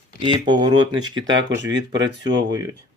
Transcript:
І поворотнички також відпрацьовують.